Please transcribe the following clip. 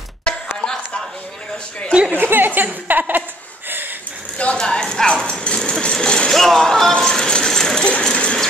I'm not stopping. You're gonna go straight. You're gonna hit that. Don't die. Ow.